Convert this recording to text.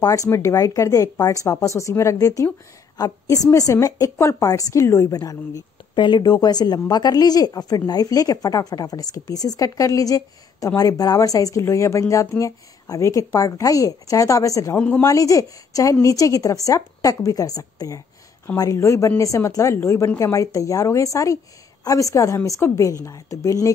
Parts में divide कर दिया, एक पार्ट्स वापस उसी में रख देती हूँ। अब इसमें से मैं इक्वल पार्ट्स की लोई बना लूंगी। तो पहले डो को ऐसे लंबा कर लीजिए और फिर नाइफ लेके फटाफट फटाफट इसके पीसेस कट कर लीजिए, तो हमारे बराबर साइज की लोइयां बन जाती हैं। अब एक एक पार्ट उठाइए, चाहे तो आप ऐसे राउंड घुमा लीजिए, चाहे नीचे की तरफ से आप टक भी कर सकते हैं। हमारी लोई बनने से मतलब है लोई बन के हमारी तैयार हो गई सारी। अब इसके बाद हम इसको बेलना है, तो बेलने।